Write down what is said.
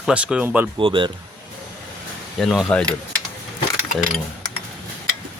Class ko yung valve cover. Yan mga ka-idol. Ayun.